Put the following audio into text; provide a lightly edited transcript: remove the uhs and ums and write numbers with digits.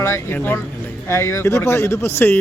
ഇപ്പോൾ ഇത് ഇതിപ്പോ.